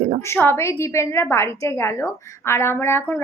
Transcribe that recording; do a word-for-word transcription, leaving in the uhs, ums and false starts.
সবেই দীপেনরা বাড়িতে গেল আর আমরা এখন।